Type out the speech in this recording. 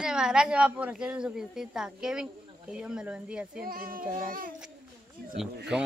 Muchísimas gracias va por hacer su fiestita a Kevin. Que Dios me lo bendiga siempre. Muchas gracias. ¿Y cómo?